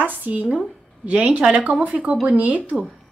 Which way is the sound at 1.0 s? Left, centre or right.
Right.